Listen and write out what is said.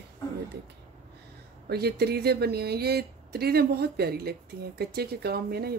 ये देखें, और ये तरीज़ें बनी हुई, ये तरीज़ें बहुत प्यारी लगती हैं कच्चे के काम में ना। ये।